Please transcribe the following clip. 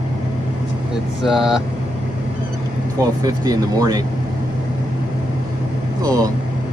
It's 12:50 in the morning. It's a little